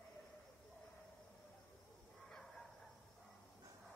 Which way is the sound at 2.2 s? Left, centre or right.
Centre.